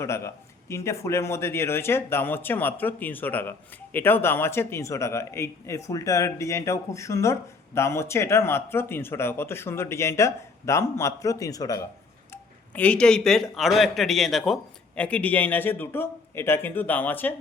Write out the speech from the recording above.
টাকা। তিনটে ফুলের মধ্যে দিয়ে রয়েছে, দাম হচ্ছে মাত্র 300 টাকা। এটাও দাম আছে 300 টাকা। এই ফুলটার ডিজাইনটাও খুব সুন্দর, দাম হচ্ছে এটার মাত্র 300 টাকা। কত সুন্দর ডিজাইনটা, দাম মাত্র 300 টাকা। এই টাইপের আরও একটা ডিজাইন দেখো, একই ডিজাইন আছে দুটো, এটা কিন্তু দাম আছে।